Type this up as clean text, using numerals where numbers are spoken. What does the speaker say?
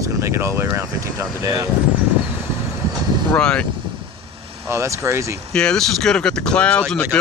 It's gonna make it all the way around 15 times a day. Yeah. Right. Oh, that's crazy. Yeah, this is good. I've got the clouds and the